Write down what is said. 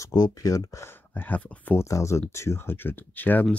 Scorpion. I have 4,200 gems.